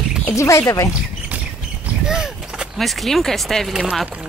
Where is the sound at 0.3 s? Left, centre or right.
Left.